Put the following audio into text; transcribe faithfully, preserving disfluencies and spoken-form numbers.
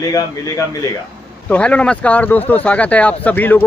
मिलेगा मिलेगा मिलेगा। तो हेलो नमस्कार दोस्तों, स्वागत है आप सभी लोगों।